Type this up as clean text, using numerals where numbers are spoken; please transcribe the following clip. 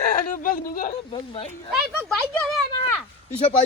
પગ દુખાવે, પગ ભાઈ. એ પગ ભાઈ ગયો રે મહા. ઈશા.